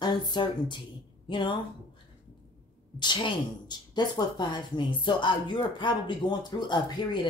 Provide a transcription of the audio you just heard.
Uncertainty, you know, change. That's what 5 means. So you're probably going through a period.